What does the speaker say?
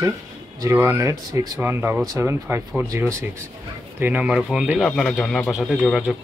01861775406। তো এই নাম্বারে ফোন দিলে আপনারা ঝর্ণা আপার সাথে যোগাযোগ।